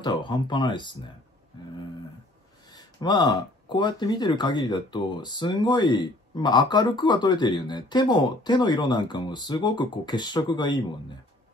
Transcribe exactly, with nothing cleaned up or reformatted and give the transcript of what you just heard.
は半端ないですね。えー、まあ、こうやって見てる限りだと、すんごい、まあ明るくは撮れてるよね。手も、手の色なんかもすごくこう血色がいいもんね。